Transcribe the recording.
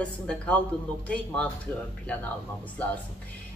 Arasında kaldığın noktayı mantığı ön plana almamız lazım.